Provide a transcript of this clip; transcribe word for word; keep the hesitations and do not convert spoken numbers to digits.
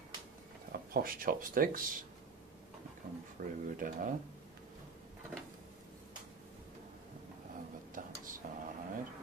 Our posh chopsticks come through there. Over that side.